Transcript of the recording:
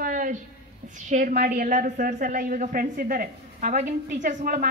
Share ಮಾಡಿ ಎಲ್ಲರೂ sirs ಎಲ್ಲ ಇವಾಗ ಫ್ರೆಂಡ್ಸ್ ಇದ್ದಾರೆ. ಆವಾಗಿನ ಟೀಚರ್ಸ್ಗಳು.